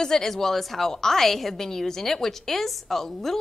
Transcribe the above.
It as well as how I have been using it, which is a little